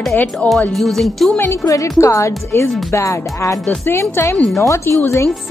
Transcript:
At all. Using too many credit cards is bad. At the same time, not using